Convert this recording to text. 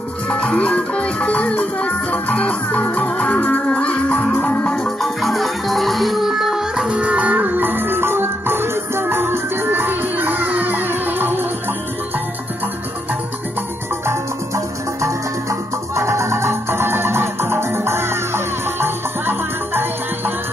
Nyampaikeun rasa kasono. Ka Tanjung Baru motong sambung jeung.